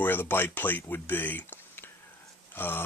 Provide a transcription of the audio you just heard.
Where the bite plate would be.